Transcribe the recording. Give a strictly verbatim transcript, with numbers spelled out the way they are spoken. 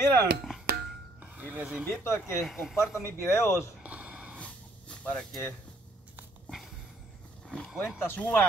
Miran, y les invito a que compartan mis videos para que mi cuenta suba.